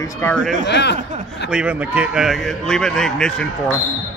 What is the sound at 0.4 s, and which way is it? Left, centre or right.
Speech, right.